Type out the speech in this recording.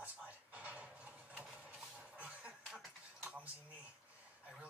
That's fine. Clumsy me. I really.